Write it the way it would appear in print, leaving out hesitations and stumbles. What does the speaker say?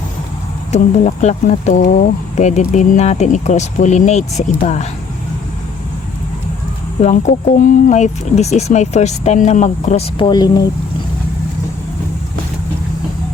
Itong bulaklak na to, pwede din natin i-cross pollinate sa iba. Ewan ko kung this is my first time na mag-cross pollinate.